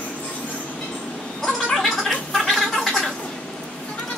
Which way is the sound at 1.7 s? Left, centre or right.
Centre.